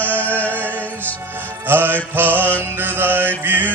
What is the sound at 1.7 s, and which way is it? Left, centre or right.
Music, right.